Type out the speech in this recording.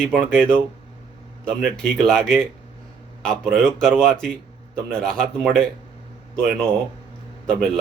પણ કહી દઉં, તમને ઠીક લાગે આ પ્રયોગ કરવાથી તમને રાહત મળે તો એનો તમે.